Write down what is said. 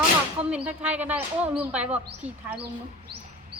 ก็คอมเมนต์ทักทายกันได้ โอ้ ลืมไปว่าพี่ถ่ายลงเนอะ